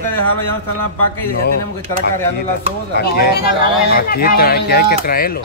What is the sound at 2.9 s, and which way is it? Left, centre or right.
Speech, left.